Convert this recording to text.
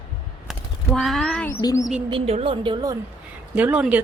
ว้ายบินบินบินเดี๋ยวหล่นเดี๋ยวหล่นเดี๋ยวหล่นเดี๋ยว